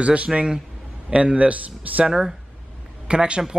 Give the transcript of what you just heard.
Positioning in this center connection point.